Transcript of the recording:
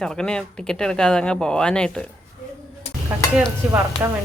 ചെറുക്കനെ ടിക്കറ്റ് എടുക്കാതെ അങ്ങ് പോകാനായിട്ട്. കക്കയിറച്ചി വറക്കാൻ വേണ്ടി.